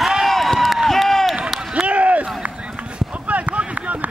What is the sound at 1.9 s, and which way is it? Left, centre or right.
Run, right.